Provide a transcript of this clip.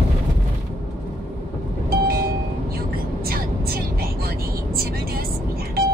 요금 1,700원이 지불되었습니다.